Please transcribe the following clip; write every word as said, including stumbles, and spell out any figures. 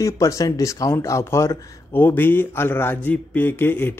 Percent discount offer, वो भी अलराजी पे के।